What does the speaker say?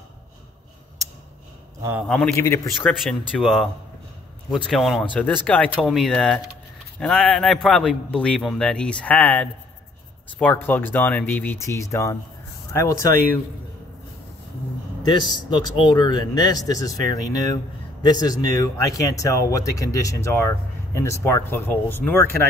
I'm going to give you the prescription to what's going on. So this guy told me that, and I probably believe him, that he's had spark plugs done and VVTs done. I will tell you, this looks older than this. This is fairly new. This is new. I can't tell what the conditions are in the spark plug holes, nor can I